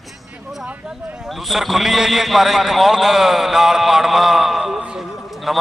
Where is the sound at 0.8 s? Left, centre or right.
Centre.